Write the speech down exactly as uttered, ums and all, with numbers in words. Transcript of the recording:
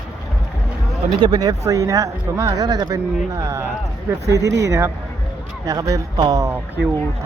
ตอนนี้จะเป็น FC นะฮะส่วนมากก็น่าจะเป็นอ่า FC ที่นี่นะครับ เนี่ยครับไปต่อคิว